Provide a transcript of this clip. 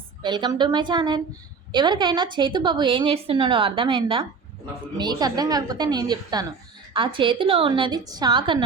Welcome to my channel. ఎవరికైనా చైతుబాబు ఏం చేస్తున్నాడో అర్థమైందా? మీకు అర్థం కాకపోతే నేను చెప్తాను. ఆ చేతిలో ఉన్నది చాక్.